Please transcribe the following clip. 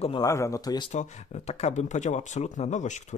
Malarza, no to jest to taka, bym powiedział, absolutna nowość, która